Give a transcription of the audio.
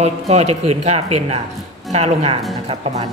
ก็จะคืนค่าเป็นค่าโรงงานนะครับประมาณ